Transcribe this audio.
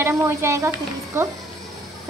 गर्म हो जाएगा, फिर इसको।